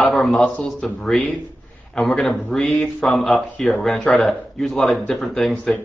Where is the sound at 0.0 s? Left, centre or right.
Centre.